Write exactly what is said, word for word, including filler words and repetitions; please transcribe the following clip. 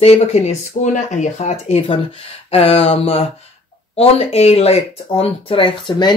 Stevig in je schoenen en je gaat even um, oneerlijk, onterecht.